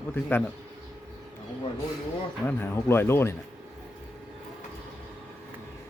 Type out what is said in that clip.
บ่ถึงตันหรอก 600 โลอยู่ ประมาณ500-600 โลนี่แหละ